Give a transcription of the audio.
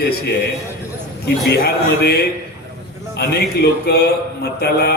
अशी आहे की बिहारमध्ये अनेक लोक मताला.